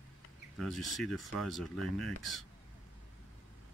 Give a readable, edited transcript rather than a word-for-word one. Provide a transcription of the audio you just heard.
As you see, the flies are laying eggs.